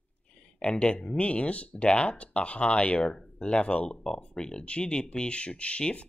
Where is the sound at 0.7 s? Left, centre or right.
Left.